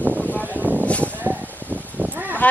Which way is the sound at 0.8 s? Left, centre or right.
Left.